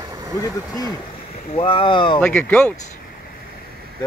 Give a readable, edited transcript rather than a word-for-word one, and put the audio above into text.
Look at the teeth. Wow. Like a goat.